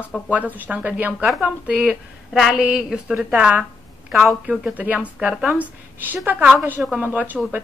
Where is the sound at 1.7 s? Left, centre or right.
Centre.